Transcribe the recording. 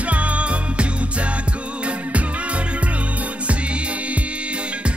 Wrong. You a good, good rootsy.